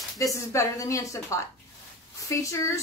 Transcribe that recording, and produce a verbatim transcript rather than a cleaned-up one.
This is better than the Instant Pot. Features.